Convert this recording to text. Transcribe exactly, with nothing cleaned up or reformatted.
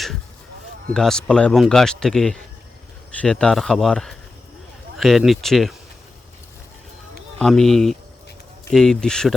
গাছপালা এবং গাছ থেকে সে তার খাবার খেয়ে নিচ্ছে। আমি এই দৃশ্যটা।